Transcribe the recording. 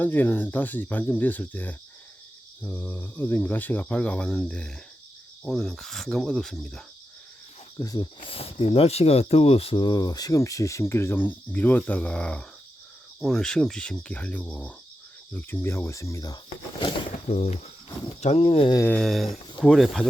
지난주에는 5시 반쯤 됐을 때 어둠이 가시가 밝아왔는데 오늘은 가끔 어둡습니다. 그래서 이 날씨가 더워서 시금치 심기를 좀 미루었다가 오늘 시금치 심기 하려고 이렇게 준비하고 있습니다. 작년에 9월에 파종.